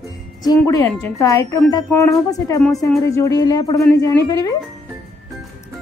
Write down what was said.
ଚିଙ୍ଗୁଡ଼ି ଆଣିଛନ୍ତି। ତ ଆଇଟମଟା କ'ଣ ହେବ, ସେଇଟା ମୋ ସାଙ୍ଗରେ ଯୋଡ଼ି ହେଲେ ଆପଣମାନେ ଜାଣିପାରିବେ।